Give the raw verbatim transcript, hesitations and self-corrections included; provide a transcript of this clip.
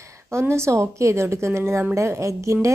ഒന്ന് സോക്ക് ചെയ്ത് കൊടുക്കുന്നുണ്ട്. നമ്മുടെ എഗ്ഗിന്റെ.